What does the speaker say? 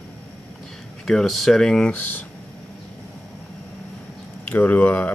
If you go to settings, go to